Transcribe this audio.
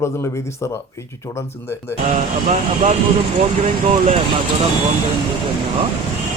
ప్రజలను వేధిస్తారా? వేచి చూడాల్సిందే. Aba nuru bongring ko le ma doram bongring ko no.